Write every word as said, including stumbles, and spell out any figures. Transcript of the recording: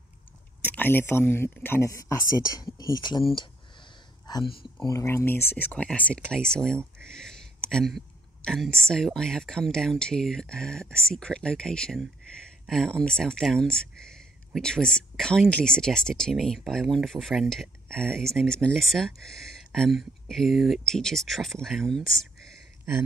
I live on kind of acid heathland. Um, all around me is, is quite acid clay soil. Um, and so I have come down to uh, a secret location uh, on the South Downs, which was kindly suggested to me by a wonderful friend uh, whose name is Melissa, um, who teaches truffle hounds. Um,